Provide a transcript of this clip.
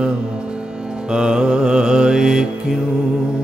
आए क्यों।